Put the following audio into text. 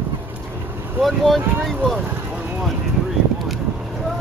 1131. 1131.